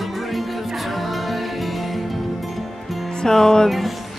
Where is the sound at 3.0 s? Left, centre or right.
Centre.